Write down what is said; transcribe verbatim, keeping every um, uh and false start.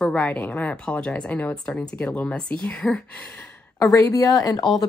For writing, and I apologize, I know it's starting to get a little messy here. Arabia and All the